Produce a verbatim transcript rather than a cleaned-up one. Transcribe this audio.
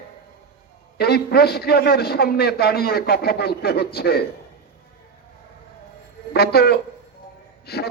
এই প্রেস ক্লাবের সামনে দাঁড়িয়ে কথা বলতে হচ্ছে। গত।